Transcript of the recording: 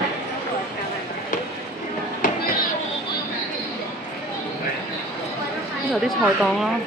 呢度啲菜檔啦。